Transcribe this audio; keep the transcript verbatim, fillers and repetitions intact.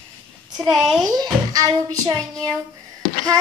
Today I will be showing you how